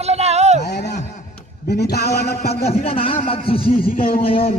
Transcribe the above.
Ayan na. Binitawan ng Pangasinan ha. Magsisisi kayo ngayon.